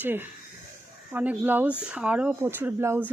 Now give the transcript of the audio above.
অনেক ব্লাউজ, আরও প্রচুর ব্লাউজ।